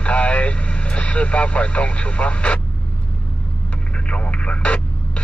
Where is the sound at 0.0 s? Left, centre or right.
Left.